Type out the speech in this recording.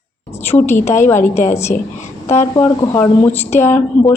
ছুটি তাই বাড়িতে আছে। তারপর ঘর মুছতে আর।